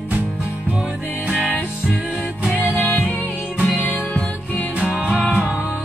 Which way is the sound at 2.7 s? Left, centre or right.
Left.